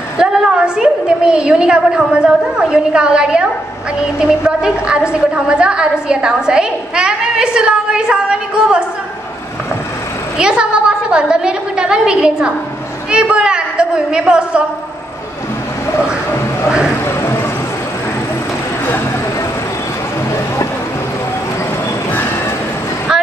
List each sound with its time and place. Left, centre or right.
0.2 s a woman's voice: centre
10.3 s a woman's voice: centre